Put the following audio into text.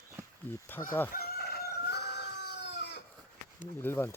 이 파가 일반